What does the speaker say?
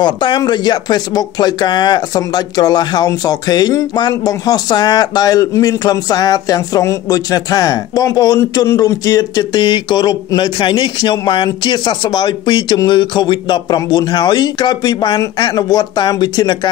ដ្ឋ។ តាមរយៈ Facebook ផ្លូវការ សម្ដេចក្រឡាហោមសខេងបានបង្ហោះសារដែលមានខ្លឹមសារទាំងស្រុងដូចនេះថា បងប្អូនជនរួមជាតិជាទីគោរព នៅថ្ងៃនេះខ្ញុំបានជាសះស្បើយពីជំងឺ Covid-19 ហើយ ក្រោយពីបានអនុវត្តតាមវិធានការ